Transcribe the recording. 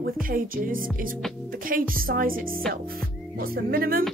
With cages is the cage size itself. What's the minimum?